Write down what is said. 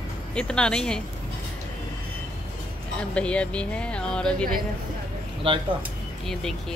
इतना नहीं है। भैया भी हैं और अभी देखो रायता, ये देखिए।